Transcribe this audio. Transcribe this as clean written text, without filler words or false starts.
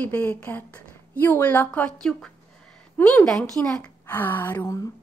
Béket, jól lakatjuk, mindenkinek három.